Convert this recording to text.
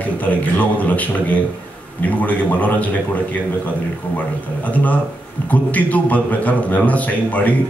ಹಾಕಿರ್ತಾರೆ. ಗೆಲ್ಲೋ ಒಂದು ಲಕ್ಷಣಕ್ಕೆ ನಿಮ್ಗಳಿಗೆ ಮನೋರಂಜನೆ ಕೊಡೋಕೆ ಏನ್ ಬೇಕೋ ಅದನ್ನ ಇಟ್ಕೊಂಡು ಮಾಡಿರ್ತಾರೆ. ಅದನ್ನ ಗೊತ್ತಿದ್ದು ಬರ್ಬೇಕಾದ್ರೆ ಅದನ್ನೆಲ್ಲ ಸೈನ್ ಮಾಡಿ.